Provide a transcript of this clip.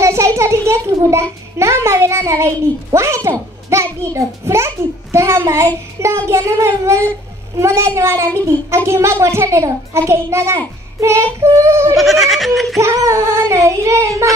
Caita tingĩkugunda no mawĩra na raini wahĩto thambia indo Fredi taha maĩ no ngĩona mũthenya wa Aramithi akiuma ngwatanĩro akĩinaga mekuria rikona irĩma.